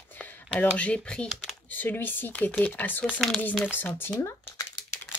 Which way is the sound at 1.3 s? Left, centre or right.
Centre.